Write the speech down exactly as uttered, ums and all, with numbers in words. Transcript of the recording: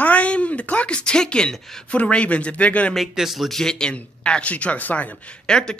Time, the clock is ticking for the Ravens if they're going to make this legit and actually try to sign him. Eric.